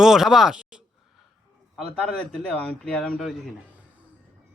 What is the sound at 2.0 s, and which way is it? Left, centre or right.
Speech, centre.